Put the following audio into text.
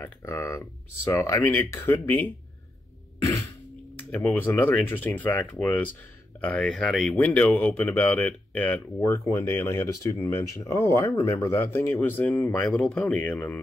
So, I mean, it could be. And what was another interesting fact was I had a window open about it at work one day, and I had a student mention, oh, I remember that thing. It was in My Little Pony. And then